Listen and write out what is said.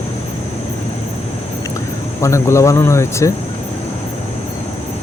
অনেকগুলো বানানো হয়েছে।